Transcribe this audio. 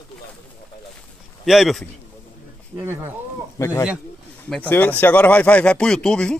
E aí, meu filho? E aí, meu irmão? Como é que vai? Você agora vai pro YouTube, viu?